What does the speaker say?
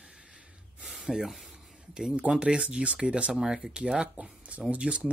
Aí, ó. Quem encontra esse disco aí dessa marca aqui, Akko, são uns discos